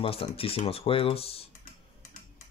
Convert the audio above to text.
Bastantísimos juegos.